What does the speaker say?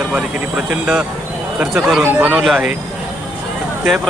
नगरपालिकेने प्रचंड खर्च करून बनवलं आहे. त्या.